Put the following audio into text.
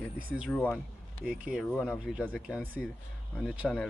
This is Rowan, aka Rowanovich, as you can see on the channel.